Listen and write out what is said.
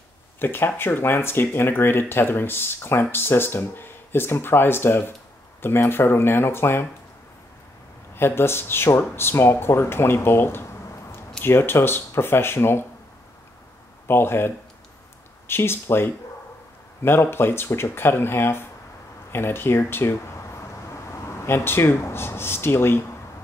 The Capture Landscape Integrated Tethering Clamp System is comprised of the Manfrotto Nano Clamp, headless short small 1/4-20 bolt, Giottos Professional ball head, cheese plate, metal plates which are cut in half and adhered to, and two steely